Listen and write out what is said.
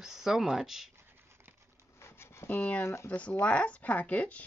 So much. And this last package.